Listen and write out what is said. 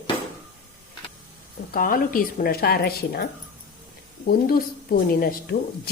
1/4 tea ಸ್ಪೂನಷ್ಟು ಅರಶಿನ, 1 ಸ್ಪೂನಿನಷ್ಟು.